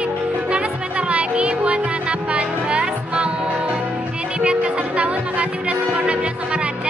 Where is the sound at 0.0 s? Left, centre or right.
Right.